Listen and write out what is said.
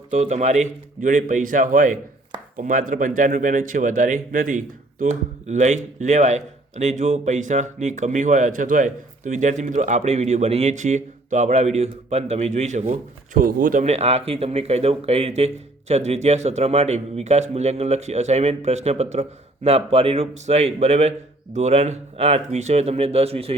તો તમારી જોડે પૈસા હોય, માત્ર 55 રૂપિયાના જ છે, વધારે નથી, તો લઈ લેવાય. અને જો પૈસાની કમી હોય, અછત હોય, તો વિદ્યાર્થી મિત્રો, આપણે વિડીયો બનાવીએ છીએ, તો આપણા વિડીયો પણ તમે જોઈ શકો છો. હું તમને આખી તમને કહી દઉં કઈ રીતે છે. દ્વિતીય સત્ર માટે વિકાસ મૂલ્યાંકનલક્ષી અસાઇનમેન્ટ પ્રશ્નપત્રના પરિરૂપ સહિત, બરાબર, ધોરણ 8 વિષયો તમને 10 વિષયો.